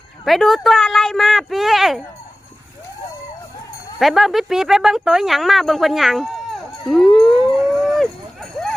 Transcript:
ไปดูตัวอะไรมาปี ไปเบิ้งพี่ปีไปเบิ้งตัวหยังมาเบิ้งเพิ่นหยัง